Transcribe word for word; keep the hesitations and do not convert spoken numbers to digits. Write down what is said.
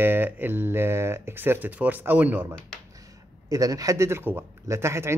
ال exerted force أو ال normal. إذا نحدد القوة لتحت.